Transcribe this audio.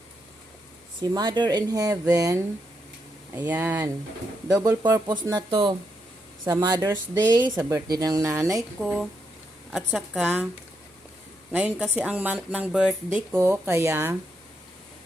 Si Mother in Heaven, ayan. Double purpose na to. Sa Mother's Day, sa birthday ng nanay ko. At saka, ngayon kasi ang month ng birthday ko, kaya.